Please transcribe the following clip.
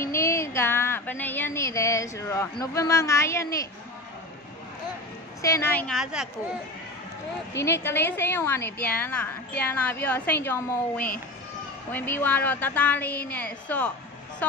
နေ့ကဘယ်နှစ်ရက်နေ့လဲဆိုတော့နိုဝင်ဘာ9ရက်နေ့10:59ဒီနေ့ကလေးဆေးရုံကနေပြန်လာပြီးတော့စိန်ကျော်မော်ဝင်ပြီးတော့တသားလေးနဲ့ဆော့။